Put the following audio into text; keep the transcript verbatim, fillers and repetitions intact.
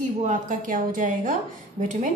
वो आपका क्या हो जाएगा, विटामिन।